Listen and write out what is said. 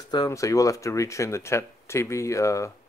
So you will have to retune the ChatTV.